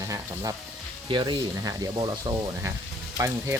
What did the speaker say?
นะฮะสำหรับเทียรี่นะฮะ Diablo Rosso นะฮะป้ายกรุงเทพ